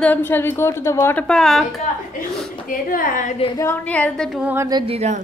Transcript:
Shall we go to the water park? They only has the 200 dirham.